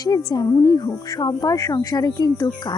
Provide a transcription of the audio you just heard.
সে যেমনই হোক, সবার সংসারে কিন্তু।